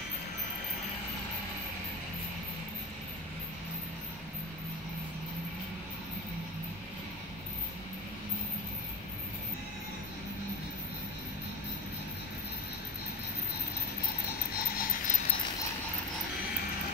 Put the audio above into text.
(no speech)